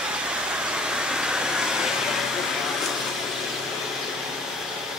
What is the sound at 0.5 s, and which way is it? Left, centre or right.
Vehicle, right.